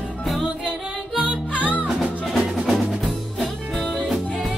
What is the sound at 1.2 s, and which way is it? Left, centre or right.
Music, right.